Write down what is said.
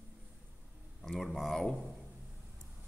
A normal.